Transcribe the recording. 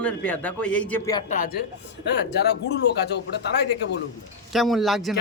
Pair দেখো, এই যে পেয়ারটা আছে, হ্যাঁ, যারা গুরু লোক আছে ওপরে তারাই দেখে বলুক কেমন লাগছে না।